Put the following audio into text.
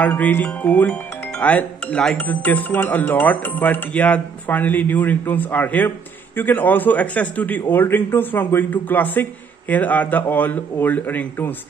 Really cool. I like this one a lot, but yeah, finally new ringtones are here. You can also access to the old ringtones from going to classic. Here are the all old ringtones.